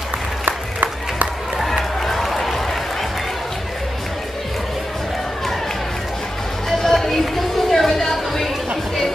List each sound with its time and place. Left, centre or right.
0.5 s crowd: right
1.6 s run: centre
6.7 s a sound: centre